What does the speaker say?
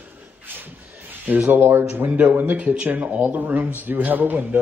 There's a large window in the kitchen. All the rooms do have a window.